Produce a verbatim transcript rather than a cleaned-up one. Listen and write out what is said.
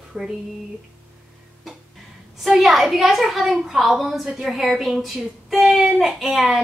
Pretty. So yeah, if you guys are having problems with your hair being too thin and